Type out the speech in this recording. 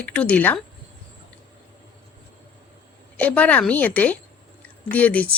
একটু দিলাম। এবার আমি এতে দিয়ে দিচ্ছি।